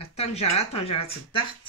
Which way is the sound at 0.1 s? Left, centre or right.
Centre.